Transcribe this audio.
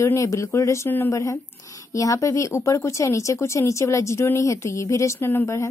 नहीं, बिल्कुल rational number है। यहाँ पे भी ऊपर कुछ है, नीचे कुछ है, नीचे वाला जीरो नहीं है तो ये भी रेशनल नंबर है।